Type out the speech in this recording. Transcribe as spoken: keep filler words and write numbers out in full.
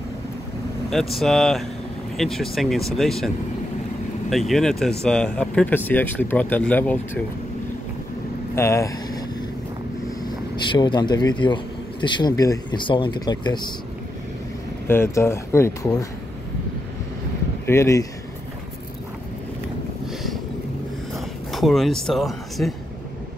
That's uh, interesting installation. The unit is, uh, I purposely actually brought that level to uh, show it on the video. They shouldn't be installing it like this. But uh, very poor. Really poor install. See?